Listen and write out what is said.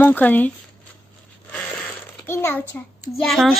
Мон кани? Инауча. Чанд?